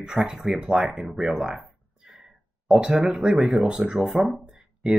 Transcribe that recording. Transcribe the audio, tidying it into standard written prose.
Practically apply it in real life. Alternatively, what you could also draw from is